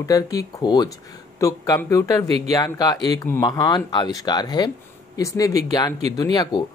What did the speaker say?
की खोज तो कंप्यूटर विज्ञान का एक महान आविष्कार है। इसने विज्ञान की दुनिया को